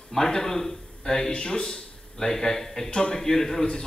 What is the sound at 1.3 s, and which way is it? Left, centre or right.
Speech, left.